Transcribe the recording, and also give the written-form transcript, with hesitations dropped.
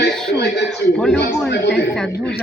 Полюбуйтеся дуже.